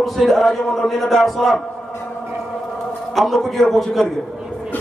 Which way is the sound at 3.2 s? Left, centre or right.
Centre.